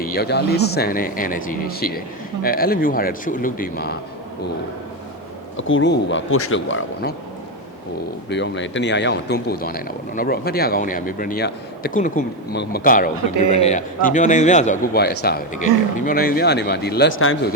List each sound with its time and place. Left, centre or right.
0.0 s speech: left
5.5 s speech: left
8.3 s speech: left